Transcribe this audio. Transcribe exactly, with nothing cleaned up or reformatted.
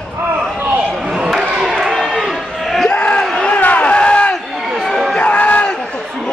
Yes! Yes!